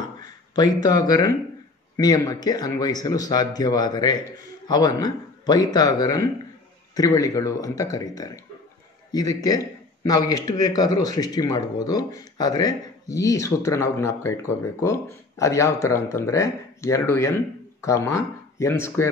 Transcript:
ಪೈಥಾಗರನ್ ನಿಯಮಕ್ಕೆ ಅನ್ವಯಿಸಲು ಸಾಧ್ಯವಾದರೆ ಅವನ್ನು ಪೈಥಾಗರನ್ ತ್ರಿವಳಿಗಳು ಅಂತ ಕರೀತಾರೆ. ಇದಕ್ಕೆ ನಾವು ಎಷ್ಟು ಬೇಕಾದರೂ ಸೃಷ್ಟಿ ಮಾಡ್ಬೋದು, ಆದರೆ ಈ ಸೂತ್ರ ನಾವು ಜ್ಞಾಪಕ ಇಟ್ಕೋಬೇಕು. ಅದು ಯಾವ ಥರ ಅಂತಂದರೆ 2n, n square.